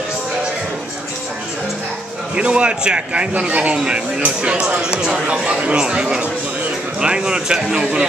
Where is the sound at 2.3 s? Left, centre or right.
Right.